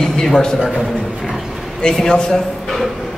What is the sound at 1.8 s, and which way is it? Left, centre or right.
Speech, centre.